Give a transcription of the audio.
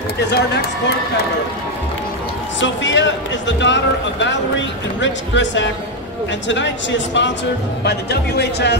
Is our next court member. Sophia is the daughter of Valerie and Rich Grisak, and tonight she is sponsored by the WHS